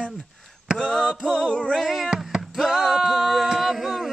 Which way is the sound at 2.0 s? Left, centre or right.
Right.